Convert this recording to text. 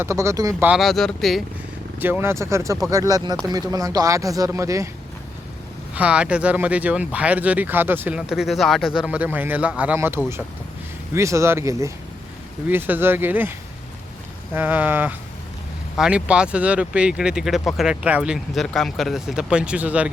आता बघा, तुम्ही 12,000 ते जेवणाचा खर्च पकडलात ना, तर मी तुम्हाला सांगतो 8,000मध्ये, हा 8,000मध्ये जेवण बाहेर जरी खात असेल ना, तरी त्याचा 8,000मध्ये महिन्याला आरामात होऊ शकतं. 20,000 गेले, 20,000 गेले आणि 5,000 रुपये इकडे तिकडे पकडा ट्रॅव्हलिंग जर काम करत असेल तर 25,000.